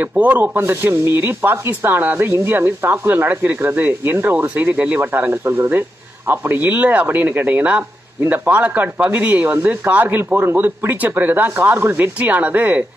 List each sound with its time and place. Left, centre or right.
0.0 s speech: centre